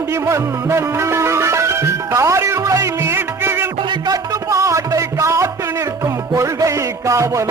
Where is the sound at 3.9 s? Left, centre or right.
Right.